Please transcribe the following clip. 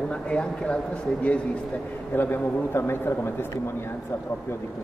E anche l'altra sedia esiste e l'abbiamo voluta mettere come testimonianza proprio di questo.